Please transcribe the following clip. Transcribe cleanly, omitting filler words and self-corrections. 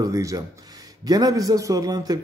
diyeceğim. Gene bize sorulan tepki.